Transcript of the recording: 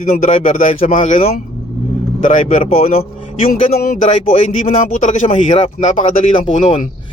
Ng driver dahil sa mga ganong driver po, no. Yung ganong drive po, eh, hindi mo naman po talaga siya mahirap. Napakadali lang po noon.